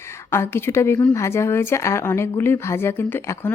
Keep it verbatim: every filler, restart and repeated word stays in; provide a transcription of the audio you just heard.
আর কিছুটা বেগুন ভাজা হয়েছে, আর অনেকগুলোই ভাজা কিন্তু এখনও।